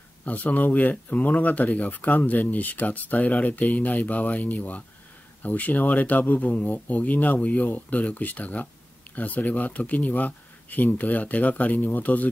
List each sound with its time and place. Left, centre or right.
0.2 s speech: left